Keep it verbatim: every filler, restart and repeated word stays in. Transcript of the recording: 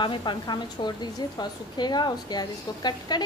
में पंखा में छोड़ दीजिए, थोड़ा सूखेगा, उसके बाद इसको कट करें।